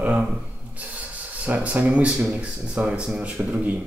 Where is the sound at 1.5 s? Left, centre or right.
Right.